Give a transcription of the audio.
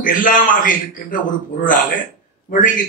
எல்லாமாக இருக்கின்ற ஒரு பொருளாக விளங்கி.